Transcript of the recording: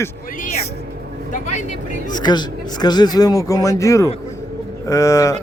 Олег, давай не при людях. Скажи своєму командиру.